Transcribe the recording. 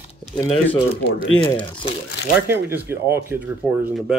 In there, Kids so reporter. Yeah, so why can't we just get all kids reporters in the back?